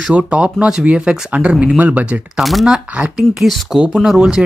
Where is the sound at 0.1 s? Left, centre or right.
Right.